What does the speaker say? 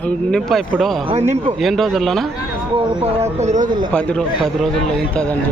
నింప ఇప్పుడు? నింపు. ఎన్ని రోజుల్లోనా? 10 రోజుల్లో. 10 రోజుల్లో ఇంత.